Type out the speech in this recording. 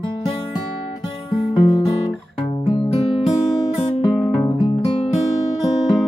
(no speech)